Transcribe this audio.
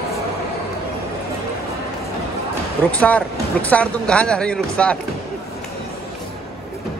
रुखसार, रुखसार तुम कहाँ जा रही हो रुखसार?